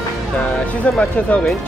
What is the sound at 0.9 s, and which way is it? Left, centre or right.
Speech, centre.